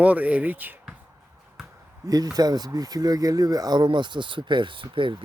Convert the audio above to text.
Mor erik. 7 tanesi 1 kilo geliyor ve aroması da süper süper.